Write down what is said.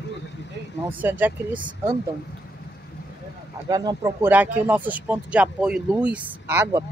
Não sei onde é que eles andam. Agora vamos procurar aqui os nossos pontos de apoio, luz, água.